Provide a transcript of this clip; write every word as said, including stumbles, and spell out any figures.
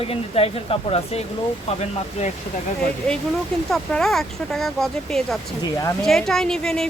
টাইপের কাপড় আছে, এগুলো পাবেন মাত্র একশো টাকা গজে। এইগুলো কিন্তু আপনারা একশো টাকা গজে পেয়ে যাচ্ছেন। জি, আমি যেটাই নেবেন এই।